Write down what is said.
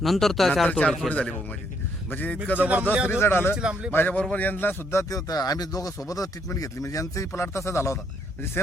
नंतर त्या चार तोडे नंतर चार तोडी झाली भाऊ माझी. म्हणजे इतकं जबरदस्त रिझल्ट आलं. माझ्याबरोबर यांना सुद्धा ते होतं. आम्ही दोघं सोबतच ट्रीटमेंट घेतली, म्हणजे यांचाही प्लॉट तसा झाला होता, म्हणजे सेम.